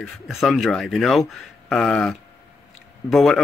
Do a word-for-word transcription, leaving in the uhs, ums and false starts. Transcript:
A thumb drive, you know. Uh, but what.